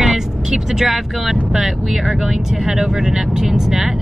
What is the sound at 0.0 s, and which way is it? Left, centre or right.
Vehicle, right.